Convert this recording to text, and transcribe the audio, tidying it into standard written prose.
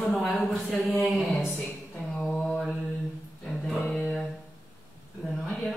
O algo por si alguien. Sí, tengo el de Noelia.